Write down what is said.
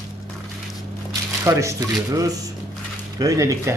Karıştırıyoruz. Böylelikle